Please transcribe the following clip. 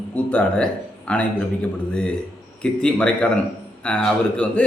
கூத்தாட ஆணை பிறப்பிக்கப்படுது. கித்தி மறைக்காடன் அவருக்கு வந்து